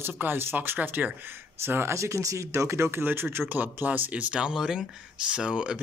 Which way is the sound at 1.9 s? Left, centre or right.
Right.